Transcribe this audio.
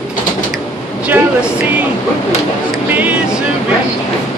Jealousy, misery.